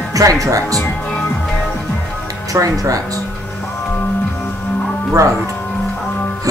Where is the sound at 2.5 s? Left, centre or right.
Right.